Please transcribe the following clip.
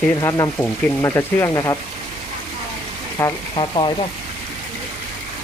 นี่นะครับนำฝูงกินมันจะเชื่องนะครับ พากอยป่ะ